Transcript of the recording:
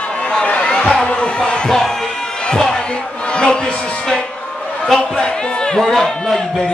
Power 105, pardon me, no disrespect. Don't blackball. Word up, love you, baby.